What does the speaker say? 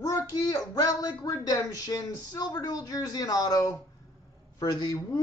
Rookie Relic Redemption, Silver Dual Jersey and Auto for the